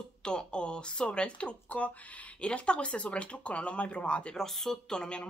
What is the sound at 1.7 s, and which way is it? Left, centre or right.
Speech, left.